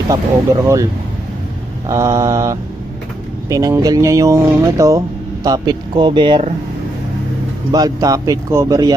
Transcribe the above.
Top overhaul. Tinanggal niya yung ito, tappet cover, valve tappet cover.